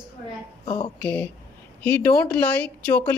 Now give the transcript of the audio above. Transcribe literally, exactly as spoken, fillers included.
Correct. Okay. He don't like chocolate.